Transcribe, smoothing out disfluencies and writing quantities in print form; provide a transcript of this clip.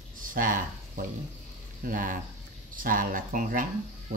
Xà quỷ là xà là con rắn.